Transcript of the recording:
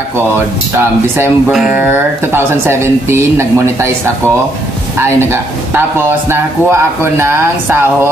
Ako, December 2017, nag-monetize ako. Tapos nakakuha ako ng sahod.